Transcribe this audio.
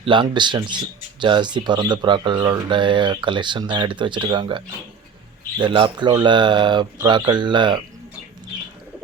Long distance ஜாஸ்தி பறந்த புறாக்களோட collection தான் எடுத்து வச்சுருக்காங்க. இந்த லாப்டில் உள்ள புறாக்களில்.